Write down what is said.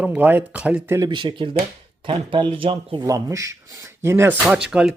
Gayet kaliteli bir şekilde temperli cam kullanmış. Yine saç kalitesi.